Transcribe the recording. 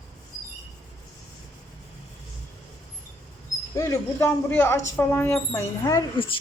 Böyle buradan buraya aç falan yapmayın. Her üç